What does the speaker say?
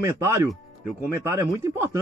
Comentário. Teu comentário é muito importante.